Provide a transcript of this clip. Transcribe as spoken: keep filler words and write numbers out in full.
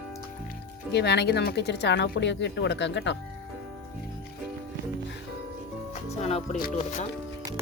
എനിക്ക് വേണമെങ്കിൽ നമുക്ക് ഇച്ചിരി ചാണകപ്പൊടിയൊക്കെ ഇട്ട് കൊടുക്കാം കേട്ടോ. ചാണകപ്പൊടി ഇട്ട് കൊടുക്കാം.